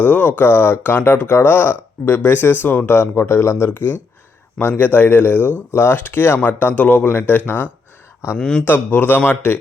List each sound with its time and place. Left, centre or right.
0.0 s speech: left
8.4 s speech: centre
8.6 s speech: left